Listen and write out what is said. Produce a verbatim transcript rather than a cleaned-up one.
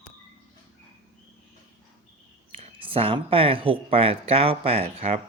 สามแปดหกแปดเก้าแปดครับ